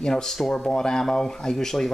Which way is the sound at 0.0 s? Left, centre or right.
Centre.